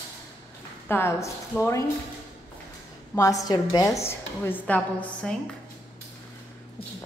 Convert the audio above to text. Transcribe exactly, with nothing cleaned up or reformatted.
Tiles flooring, master bath with double sink.